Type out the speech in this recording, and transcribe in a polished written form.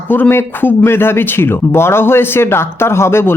কাকুর মেয়ে খুব মেধাবী ছিল। বড় হয়ে সে ডাক্তার হবে বলে।